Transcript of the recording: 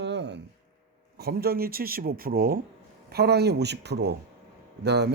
검정이 75%, 파랑이 50%, 그 다음에.